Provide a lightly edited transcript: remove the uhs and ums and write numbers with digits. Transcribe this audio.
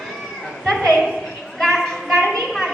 तसेच गारवी.